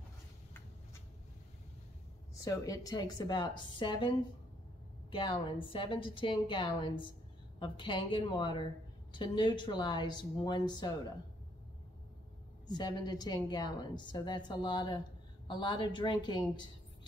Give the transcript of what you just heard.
So it takes about 7 gallons, 7 to 10 gallons of Kangen water to neutralize one soda. 7 to 10 gallons. So that's a lot of drinking.